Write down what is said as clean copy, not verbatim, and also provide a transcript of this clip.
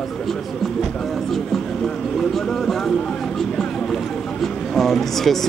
Discretion.